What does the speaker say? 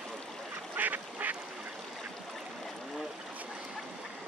(no speech)